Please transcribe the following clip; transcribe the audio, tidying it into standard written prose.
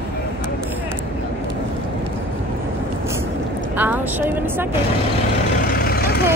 I'll show you in a second. Okay.